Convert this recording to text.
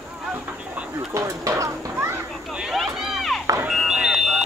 You recording?